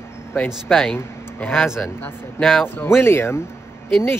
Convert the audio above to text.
But in Spain, it hasn't. Now, William initially